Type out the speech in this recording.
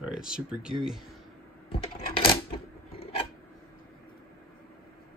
Sorry, it's super gooey.